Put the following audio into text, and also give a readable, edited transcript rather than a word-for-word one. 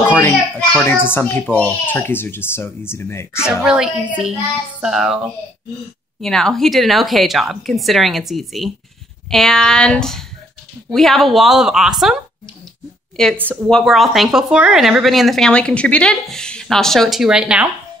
According to some people, turkeys are just so easy to make. So. They're really easy. So, you know, he did an okay job considering it's easy. And we have a wall of awesome. It's what we're all thankful for, and everybody in the family contributed. And I'll show it to you right now.